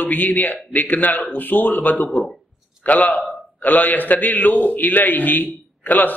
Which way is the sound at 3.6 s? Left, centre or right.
Left.